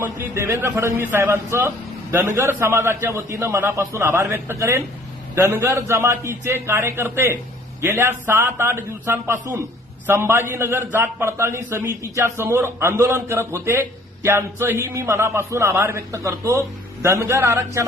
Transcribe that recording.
मुख्यमंत्री देवेंद्र फडणवीस साहेबांचं धनगर समाजाच्या वतीनं मनापासून आभार व्यक्त करेन. धनगर जमातीचे कार्यकर्ते गेल्या 7-8 दिवसांपासून संभाजीनगर जात पडताळणी समितीच्या समोर आंदोलन करत होते, त्यांचंही मी मनापासून आभार व्यक्त करतो. धनगर आरक्षण.